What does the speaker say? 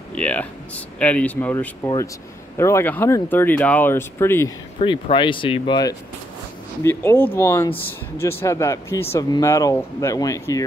Yeah, it's Eddie's Motorsports. They were like $130, pretty pricey, but the old ones just had that piece of metal that went here.